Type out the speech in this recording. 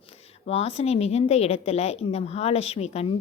வாசனை மிகுந்த இடத்துல இந்த மகாலட்சுமி.